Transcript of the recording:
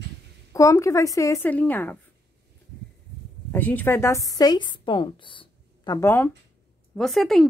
Como que vai ser esse alinhavo? A gente vai dar 6 pontos, tá bom? Você tem